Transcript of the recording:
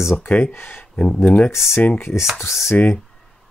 Is okay. And the next thing is to see.